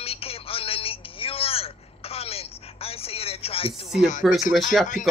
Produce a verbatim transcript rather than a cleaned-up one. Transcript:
Me came underneath your comments and say they try too The same hard. Because I person where she a pick